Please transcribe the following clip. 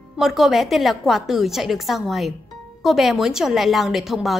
Một cô bé tên là Quả Tử chạy được ra ngoài. Cô bé muốn trở lại làng để thông báo.